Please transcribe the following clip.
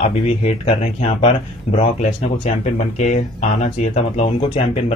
अभी भी हेट कर रहे हैं कि यहाँ पर ब्रॉक लेसनर को चैंपियन बन के आना चाहिए था, मतलब उनको चैंपियन।